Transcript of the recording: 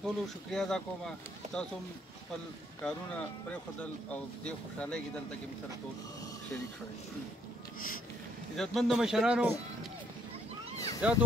ټولو شکریه ادا کوم، تاسو هم خپل کارونه پرېښودل او دې خوشحالۍ کې دلته کې موږ سره ټول شریک شوئ. عزتمندو مشرانو، دا.